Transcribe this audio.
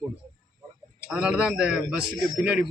அதனால தான் அந்த பஸ்ஸுக்கு பின்னாடி.